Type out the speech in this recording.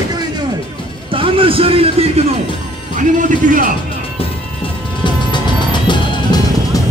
കഴിഞ്ഞു, താമരശ്ശേരിയിലെത്തിയിരിക്കുന്നു. അനുമോദിക്കുക.